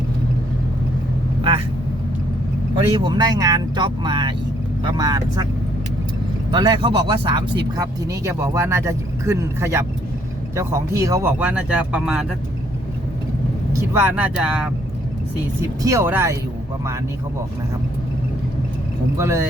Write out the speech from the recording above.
มา พอดีผมได้งานจ็อบมาอีกประมาณสัก ตอนแรกเขาบอกว่า 30 ครับ ทีนี้แกบอกว่าน่าจะขึ้นขยับ เจ้าของที่เขาบอกว่าน่าจะประมาณสัก คิดว่าน่าจะ 40 เที่ยวได้อยู่ประมาณนี้เขาบอกนะครับ ผมก็เลย